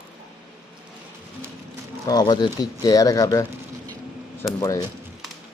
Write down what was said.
ต้องเอาพลาสติกแกะนะครับเด้อ ซั่นบ่ได้